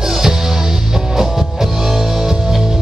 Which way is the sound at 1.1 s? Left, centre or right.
Centre.